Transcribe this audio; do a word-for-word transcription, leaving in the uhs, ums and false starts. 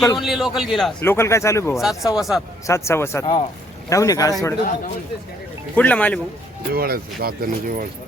Only local गेला. Local काय चालू आहे भाऊ? सात सव्वा सात. सात सव्वा सात. डाऊन आहे का आज थोडं? कुठला माल आहे भाऊ? जवळच दाताने जवळ.